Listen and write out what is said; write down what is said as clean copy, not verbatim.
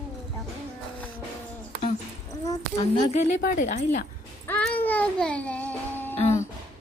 ആ, അങ്ങകലെ പാട്. ആയില്ല. ആ.